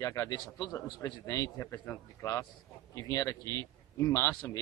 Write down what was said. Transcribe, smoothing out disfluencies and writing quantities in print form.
E agradeço a todos os presidentes e representantes de classes que vieram aqui em massa mesmo.